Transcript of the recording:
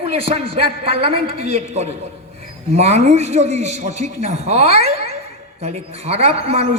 Bad parliament create করে। মানুষ যদি সঠিক না হয় তাহলে খারাপ মানুষ।